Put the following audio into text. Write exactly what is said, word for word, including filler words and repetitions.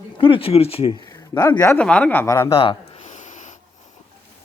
그렇지, 그렇지. 나는 니한테 많은 거 안 말한다.